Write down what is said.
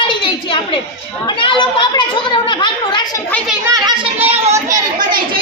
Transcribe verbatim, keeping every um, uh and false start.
દઈ છે આપણે, અને આ લોકો આપણા છોકરાઓના ભાગનું રાશન ખાઈ જાય. ના, રાશન લઈ આવો અત્યારે બધાય.